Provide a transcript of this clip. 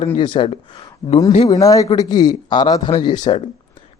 చేశాడు. డుండి వినాయకుడికి ఆరాధన చేశాడు.